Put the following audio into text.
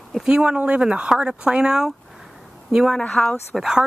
If you want to live in the heart of Plano, you want a house with hard